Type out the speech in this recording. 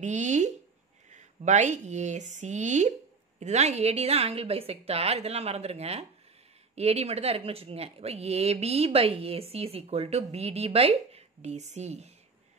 By AC. இதுதான் ஏடி தான் angle bisector. இதெல்லாம் மறந்துடுங்க. ஏடி மட்டும் தான் இருக்குன்னு வச்சுக்கோங்க. இப்போ AB by AC is equal to BD by DC.